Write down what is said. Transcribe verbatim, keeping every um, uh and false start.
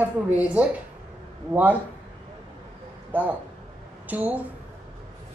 Have to raise it. One, down, two.